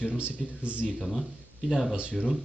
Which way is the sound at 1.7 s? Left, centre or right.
Centre.